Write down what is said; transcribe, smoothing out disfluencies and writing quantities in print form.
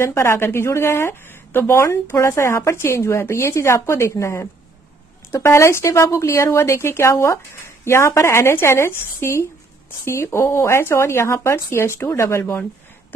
पर आकर के जुड़ गए हैं, तो बॉन्ड थोड़ा सा यहाँ पर चेंज हुआ है। तो ये चीज आपको देखना है। तो पहला स्टेप आपको क्लियर हुआ। देखिए क्या हुआ, यहाँ पर NH NH C COOH और यहाँ पर CH2 double bond.